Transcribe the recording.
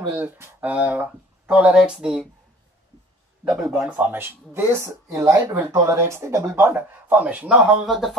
Will tolerates the double bond formation. This ylide will tolerate the double bond formation. Now, however, the